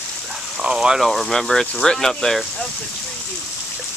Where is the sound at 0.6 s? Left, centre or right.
Centre.